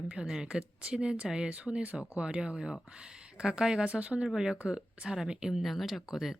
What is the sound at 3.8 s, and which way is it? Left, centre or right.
Speech, right.